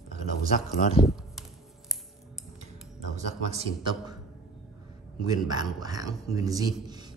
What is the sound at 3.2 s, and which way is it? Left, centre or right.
Speech, centre.